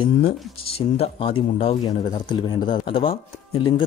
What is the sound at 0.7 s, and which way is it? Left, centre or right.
Speech, left.